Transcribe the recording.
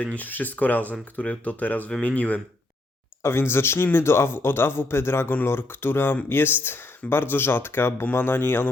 Niż wszystko razem, które to teraz wymieniłem. A więc zacznijmy od AWP Dragon Lore, która jest bardzo rzadka, bo ma na niej